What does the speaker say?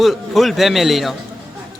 ફૂલ ફેમિલીનો.